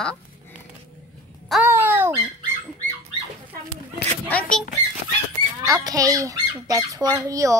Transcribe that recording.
Oh! I think, okay, that's for you.